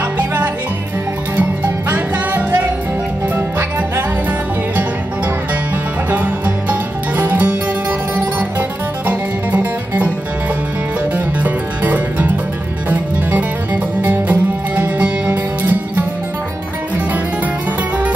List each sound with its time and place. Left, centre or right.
0.2 s music: right
6.0 s music: right
11.1 s music: right